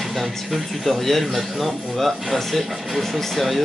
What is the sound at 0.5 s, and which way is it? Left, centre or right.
Speech, centre.